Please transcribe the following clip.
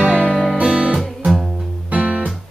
(no speech)